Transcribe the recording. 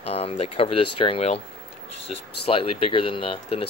That cover the steering wheel, which is just slightly bigger than the